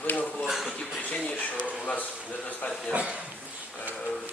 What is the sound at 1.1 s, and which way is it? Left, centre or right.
A man's voice, left.